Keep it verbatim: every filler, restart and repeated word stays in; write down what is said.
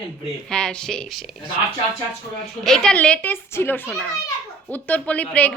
হ্যাঁ, সেই সেই। এটা লেটেস্ট ছিল সোনা, উত্তরপল্লী প্লে।